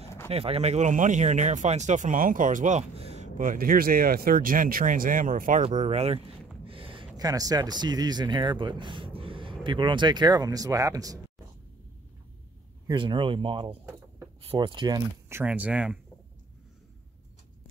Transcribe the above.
Hey, if I can make a little money here and there and find stuff for my own car as well. But here's a third gen Trans Am, or a Firebird rather. Kind of sad to see these in here, but people don't take care of them. This is what happens. Here's an early model fourth gen Trans Am.